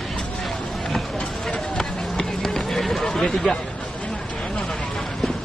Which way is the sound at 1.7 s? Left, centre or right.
Centre.